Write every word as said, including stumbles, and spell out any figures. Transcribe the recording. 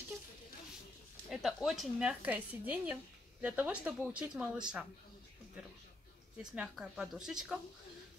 Это очень мягкое сиденье для того, чтобы учить малыша. Во-первых, здесь мягкая подушечка.